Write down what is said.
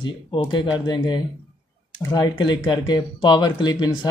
जी, okay कर देंगे। Right click करके power clip insert.